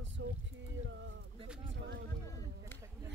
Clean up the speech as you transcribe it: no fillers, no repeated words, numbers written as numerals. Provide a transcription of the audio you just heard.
소키라. 감사합니다.